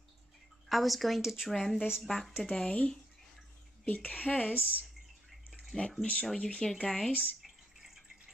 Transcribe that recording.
I was going to trim this back today because, let me show you here, guys.